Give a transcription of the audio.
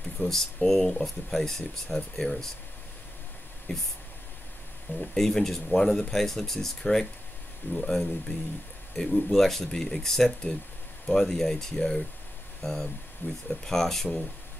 Because all of the payslips have errors. If even just one of the payslips is correct, it will actually be accepted by the ATO with a partial